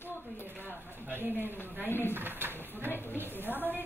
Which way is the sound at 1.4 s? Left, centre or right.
Left.